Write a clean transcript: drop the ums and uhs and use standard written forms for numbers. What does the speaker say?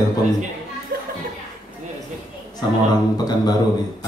Telepon sama orang Pekanbaru nih.